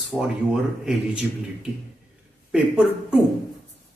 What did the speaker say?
For your eligibility. Paper 2.